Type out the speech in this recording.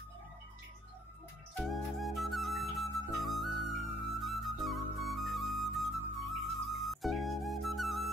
(no speech)